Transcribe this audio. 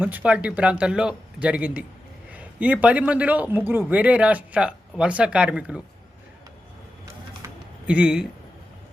Municipality ప్రాంతంలో జరిగింది. ఈ 10 మందిలో ముగ్గురు వేరే రాష్ట్ర వలస కార్మికులు. ఇది.